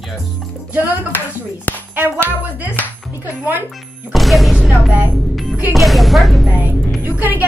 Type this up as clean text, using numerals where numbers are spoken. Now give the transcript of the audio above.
Yes. Just looking for the Cerise. And why was this? Because one, you couldn't get me a Chanel bag. You couldn't get me a Birkin bag. You couldn't get